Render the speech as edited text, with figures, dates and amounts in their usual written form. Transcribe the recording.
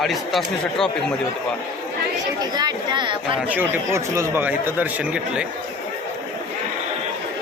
2.5 तास नुसतं ट्रॉफिकमध्ये होतो बा. शेवटी गाडी. हा, शेवटी पोहोचलोच बघा. इथं दर्शन घेतलंय.